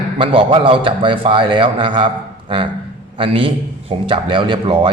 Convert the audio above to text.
มันบอกว่าเราจับ Wi-Fi แล้วนะครับ อันนี้ผมจับแล้วเรียบร้อย